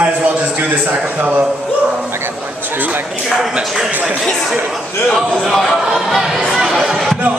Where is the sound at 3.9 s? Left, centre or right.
Right.